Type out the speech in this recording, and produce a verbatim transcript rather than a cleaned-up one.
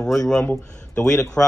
Royal Rumble, the way the crowd.